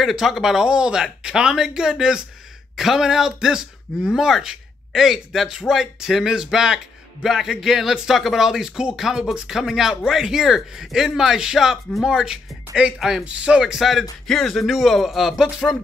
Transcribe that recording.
Here to talk about all that comic goodness coming out this March 8th. That's right, Tim is back again. Let's talk about all these cool comic books coming out right here in my shop, March 8th. I am so excited. Here's the new books from